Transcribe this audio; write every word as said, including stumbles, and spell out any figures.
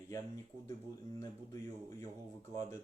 Я нікуди не буду його викладати.